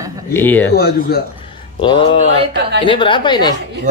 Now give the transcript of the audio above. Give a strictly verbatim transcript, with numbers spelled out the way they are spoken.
Iya. Dua juga. Oh, ini berapa ini?